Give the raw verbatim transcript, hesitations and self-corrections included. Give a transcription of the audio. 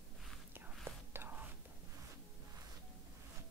On the top.